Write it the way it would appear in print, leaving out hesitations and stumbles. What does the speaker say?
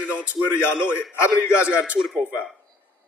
On Twitter, y'all know it. How many of you guys got a Twitter profile?